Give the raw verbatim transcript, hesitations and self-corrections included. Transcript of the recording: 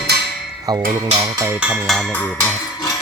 เอาลูกน้องไปทำงานอย่างอื่นนะครับ